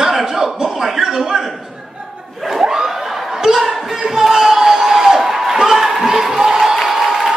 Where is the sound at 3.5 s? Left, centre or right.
Centre.